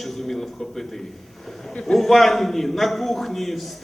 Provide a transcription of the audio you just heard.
Що зуміли вхопити їх. У ванні, на кухні, в.